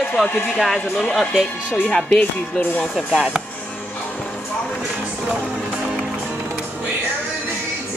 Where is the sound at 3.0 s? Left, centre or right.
Centre.